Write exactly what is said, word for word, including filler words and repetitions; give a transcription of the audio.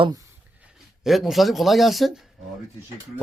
Evet Musa'cığım, kolay gelsin. Abi teşekkürler.